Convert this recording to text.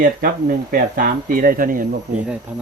7 กับ 183 ตีได้เท่านี้เห็นบ่ปู่ ตีได้เท่านั้น